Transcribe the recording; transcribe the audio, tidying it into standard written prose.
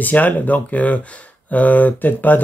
Donc peut-être pas.